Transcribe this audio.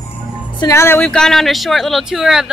So now that we've gone on a short little tour of